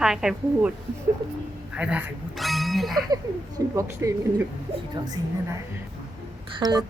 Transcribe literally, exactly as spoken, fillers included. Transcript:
ทายใครพูด ให้ได้ใครพูดตอนนี้เนี่ยแหละ ฉีดวัคซีนกันอยู่ ฉีดวัคซีนเนี่ยนะ เธอ